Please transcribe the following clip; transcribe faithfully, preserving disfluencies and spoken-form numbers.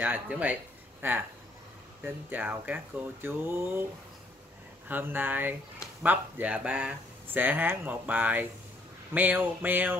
Rồi, chuẩn bị nè. Xin chào các cô chú. Hôm nay Bắp và ba sẽ hát một bài Meo Meo.